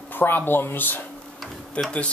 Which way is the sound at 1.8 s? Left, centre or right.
Left.